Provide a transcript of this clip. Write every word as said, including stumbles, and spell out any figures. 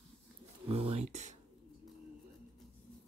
Right.